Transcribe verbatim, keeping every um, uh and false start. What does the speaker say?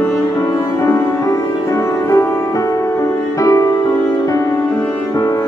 (no speech)